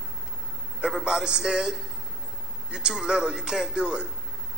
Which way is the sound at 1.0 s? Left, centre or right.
Right.